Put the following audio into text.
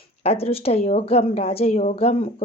అదృష్ట యోగం, రాజయోగం.